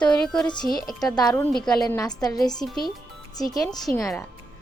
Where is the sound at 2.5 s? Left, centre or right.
Centre.